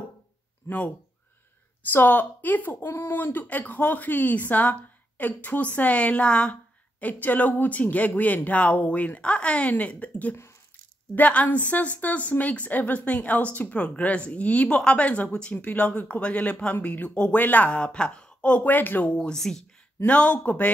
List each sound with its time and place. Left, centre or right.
0.7 s a woman's voice: left
2.0 s a woman's voice: left
15.5 s a woman's voice: left
18.6 s a woman's voice: left
19.1 s speech: centre
20.1 s a woman's voice: left